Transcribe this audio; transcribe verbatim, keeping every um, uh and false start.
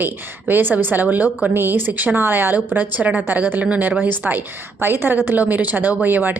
వేసవి సెలవుల్లో కొన్ని శిక్షణాలయాలు పునశ్చరణ తరగతులను నిర్వహిస్తాయి. పై తరగతుల్లో మీరు చదవబోయే వాటి.